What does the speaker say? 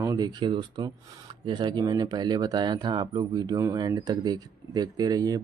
हूँ। देखिए दोस्तों, जैसा कि मैंने पहले बताया था, आप लोग वीडियो में एंड तक देखते रहिए।